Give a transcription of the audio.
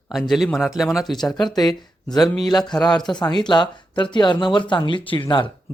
अंजली मनातल्या मनात विचार करते, जर मी हिला खरा अर्थ सांगितला तर ती अर्णववर चांगलीच चिडणार.